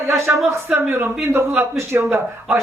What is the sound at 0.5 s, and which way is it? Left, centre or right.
Speech, right.